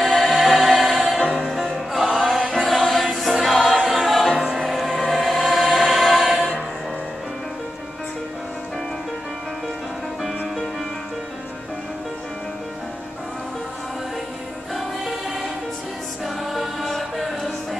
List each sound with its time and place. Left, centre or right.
0.0 s music: centre
2.1 s chant: centre
3.2 s choir: centre
4.4 s music: centre
4.6 s choir: centre
5.7 s music: centre
14.7 s choir: centre
16.8 s music: centre